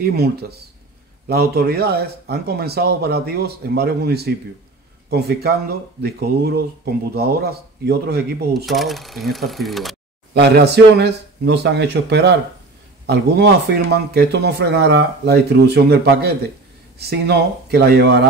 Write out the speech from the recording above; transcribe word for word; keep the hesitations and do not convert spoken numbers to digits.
Y multas. Las autoridades han comenzado operativos en varios municipios, confiscando discos duros, computadoras y otros equipos usados en esta actividad. Las reacciones no se han hecho esperar. Algunos afirman que esto no frenará la distribución del paquete, sino que la llevará.